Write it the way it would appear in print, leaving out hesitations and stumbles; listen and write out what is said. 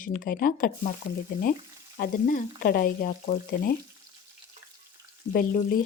ಮೆಣಸಿನ್ಕಾಯಿನ ಕಟ್ ಮಾಡ್ಕೊಂಡಿದ್ದೇನೆ, ಅದನ್ನು ಕಡಾಯಿಗೆ ಹಾಕ್ಕೊಳ್ತೇನೆ. ಬೆಳ್ಳುಳ್ಳಿ.